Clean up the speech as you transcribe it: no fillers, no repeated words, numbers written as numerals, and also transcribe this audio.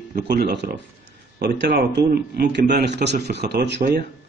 لكل الأطراف. وبالتالي على طول ممكن بقى نختصر في الخطوات شوية.